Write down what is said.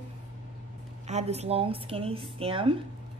I have this long skinny stem.